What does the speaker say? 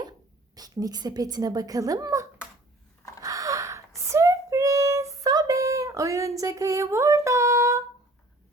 Piknik sepetine bakalım mı? Sürpriz! Sobe! Oyuncak ayı burada.